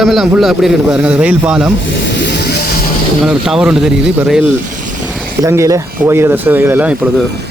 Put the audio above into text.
எல்லாம் ஃபுல்லாக அப்படி இருக்குன்னு பாருங்க. அது ரயில் பாலம், ஒரு டவர் ஒன்று தெரியுது. இப்போ ரயில் இலங்கையில் புகையிரத சேவைகள் எல்லாம் இப்பொழுது.